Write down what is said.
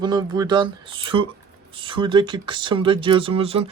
Bunu buradan sudaki kısımda cihazımızın.